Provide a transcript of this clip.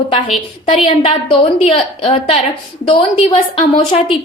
आहे. तर यंदा 2 दिवस अमावस्या.